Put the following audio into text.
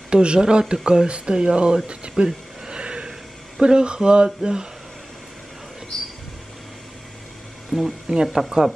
То жара такая стояла, то теперь прохладно. Ну, у меня такая